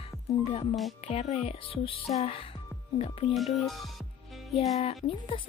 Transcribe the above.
Nggak mau kere, susah, nggak punya duit, ya minta.